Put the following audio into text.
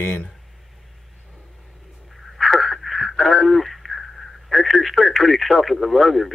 In? It's been pretty tough at the moment.